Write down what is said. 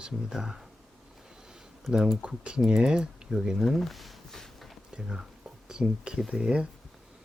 있습니다. 그 다음 cooking에 여기는 제가 cooking kid에.